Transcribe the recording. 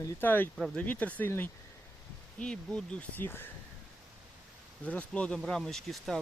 Літають, правда, вітер сильний. І буду всіх з розплодом рамочки ставити.